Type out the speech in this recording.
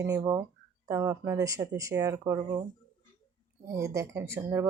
নিব, তাও আপনাদের সাথে শেয়ার করব। এই দেখেন সুন্দর।